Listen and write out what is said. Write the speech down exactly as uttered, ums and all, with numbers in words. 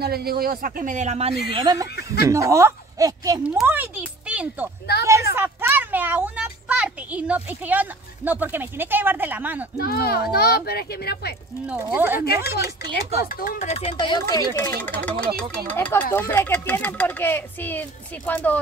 No le digo yo, sáqueme de la mano y lléveme. No, es que es muy distinto. No, que el sacarme a una parte y no, y que yo no, no, porque me tiene que llevar de la mano. No, no, no, pero es que mira pues. No, es muy que es, distinto. Es costumbre, siento yo que, es muy distinto, es muy distinto. Es costumbre que tienen porque si, si cuando